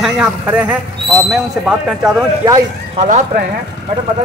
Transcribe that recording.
हैं यहाँ खड़े हैं और मैं उनसे बात करना चाहता हूँ, क्या इस हालात रहे हैं मैडम बता।